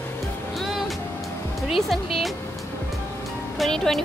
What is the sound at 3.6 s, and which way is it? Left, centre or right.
Speech, centre.